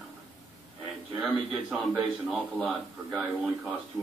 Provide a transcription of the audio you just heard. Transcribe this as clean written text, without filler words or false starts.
And Jeremy gets on base an awful lot for a guy who only costs